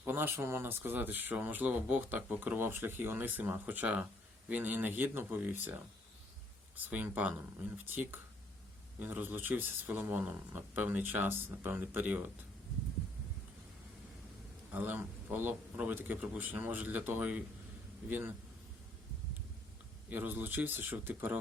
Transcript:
По-нашому можна сказати, що, можливо, Бог так покерував шляхи Онисима, хоча він і негідно повівся своїм паном. Він втік, він розлучився з Филимоном на певний час, на певний період. Але Павло робить таке припущення, може, для того і він і розлучився, щоб ти